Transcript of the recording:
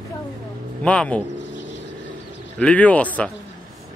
Маму. Левиоса.